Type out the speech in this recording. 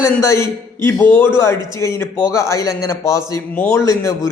എന്തായി, ഈ ബോർഡ് അടിച്ചു കഴിഞ്ഞിട്ട് പുക അതിലങ്ങനെ പാസ് ചെയ്യും, മുകളിൽ ഇങ്ങനെ.